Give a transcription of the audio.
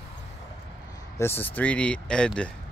This is 3D Ed.